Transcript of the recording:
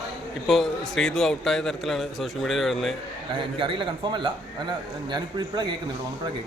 ഇപ്പോൾ ശ്രീതു ഔട്ടായ തരത്തിലാണ് സോഷ്യൽ മീഡിയയിൽ വരുന്നത്. എനിക്കറിയില്ല, കൺഫേം അല്ല. അങ്ങനെ ഞാനിപ്പോഴാണ് കേൾക്കുന്നത്, ഇവിടെ വന്നപ്പോഴാണ് കേൾക്കുന്നത്.